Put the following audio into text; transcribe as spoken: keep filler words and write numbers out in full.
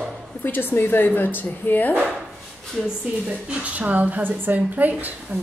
If we just move over to here, you'll see that each child has its own plate and